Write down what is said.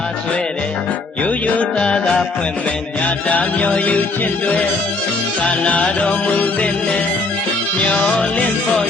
ဆွဲတယ် ရိုးရိုးသားသားဖွင့်မဲ့ ညတာမျောယူခြင်းတွေ သာနာတော်မူတဲ့နဲ့ မျောလင့်ပေါ်။